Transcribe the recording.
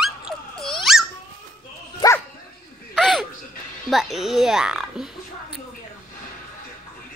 But yeah.